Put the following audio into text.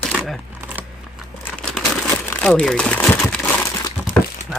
Oh, here we go.